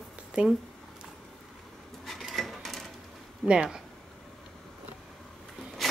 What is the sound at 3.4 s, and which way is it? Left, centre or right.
Speech, centre.